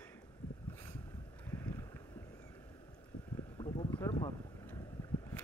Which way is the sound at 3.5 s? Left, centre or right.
Left.